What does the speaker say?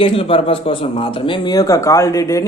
Purpose కోసం మాత్రమే మీ యొక్క కాల్ డీటెయిల్.